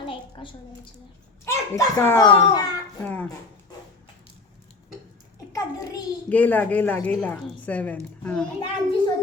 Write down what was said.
मला एक्का शोधायचं. एक्का. हा. एका दुरी. गेला, गेला, गेला. 7. हा. आता आजी.